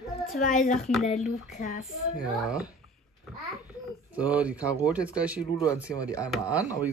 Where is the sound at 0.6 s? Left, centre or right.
Centre.